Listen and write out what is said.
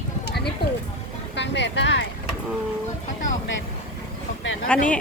อันนี้ปลูกกลางแดดได้ อ๋อ เขาจะออกแดด ออกแดดแล้ว อันนี้